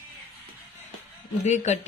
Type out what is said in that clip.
இது கட்டி.